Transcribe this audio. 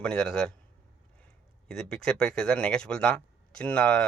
பண்ணி தரேன் சார். இது பிக்சட் ப்ரைஸ் தான், நெகோஷியபிள் தான். சின்ன.